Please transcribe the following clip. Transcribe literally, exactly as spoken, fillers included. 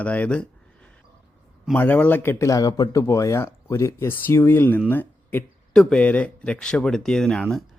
അതായത് മഴവെള്ളക്കെട്ടിലകപ്പെട്ടു പോയ ഒരു എസ് യു വിയിൽ നിന്ന് എട്ട് പേരെ രക്ഷപ്പെടുത്തിയതിനാണ്.